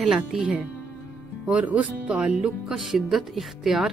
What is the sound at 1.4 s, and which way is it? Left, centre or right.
Speech, right.